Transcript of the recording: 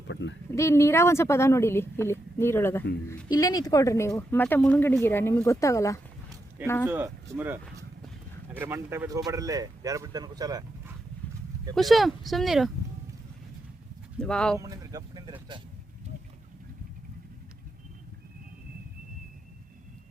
ಪಟ್ನ. ಇದು ಇಲ್ಲಿ ನೀರಾಗ ಒಂದು ಸ್ವಲ್ಪ ಅದಾವ ನೋಡಿ ಇಲ್ಲಿ, ಇಲ್ಲಿ ನೀರೊಳಗೆ. ಇಲ್ಲೇ ನಿಂತ್ಕೊಳ್ರಿ ನೀವು, ಮತ್ತೆ ಮುಣುಗಡಿಗಿರ ನಿಮಗೆ ಗೊತ್ತಾಗಲ್ಲ. ಸುಮಾರು ಆ ಮಣ್ಣು ಟೈಪ್ ಹೋಗ್ಬೇಡ್ರಲ್ಲಿ, ಯಾರು ಬಿಡ್ತಾನೆ ಕುಶಲ. ಕುಶು, ಸುಮ್ಮನಿರು. ವಾವ್. ಗಪ್ ನಿಂದ್ರಿ ಅಷ್ಟೇ.